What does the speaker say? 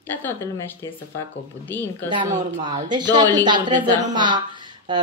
Dar toată lumea știe să facă o budincă. Da, normal. Deci atâta trebuie numai.